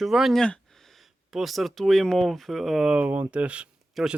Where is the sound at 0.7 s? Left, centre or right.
Centre.